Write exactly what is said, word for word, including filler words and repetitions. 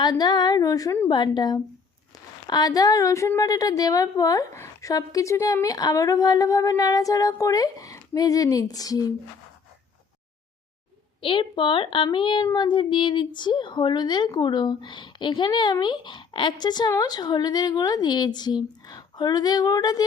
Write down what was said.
আদা আর রসুন বাটা। আদা আর রসুন বাটাটা দেওয়ার পর সব কিছুকে আমি আবারও ভালোভাবে নাড়াচাড়া করে ভেজে নিচ্ছি। এরপর আমি এর মধ্যে দিয়ে দিচ্ছি হলুদের গুঁড়ো। এখানে আমি এক চা চামচ হলুদের গুঁড়ো দিয়েছি। হলুদের গুঁড়োটা।